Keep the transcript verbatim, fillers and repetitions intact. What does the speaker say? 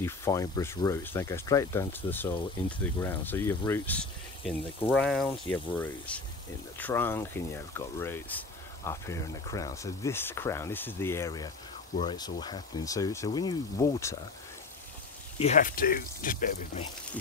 Fibrous roots. They go straight down to the soil, into the ground. So you have roots in the ground, you have roots in the trunk, and you have got roots up here in the crown. So this crown, this is the area where it's all happening. So, so when you water, you have to, just bear with me, you